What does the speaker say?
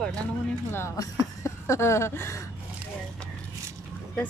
Na naman yung halaman. Ayan.